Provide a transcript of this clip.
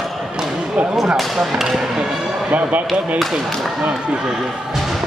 I love how But that medicine, now I feel so good.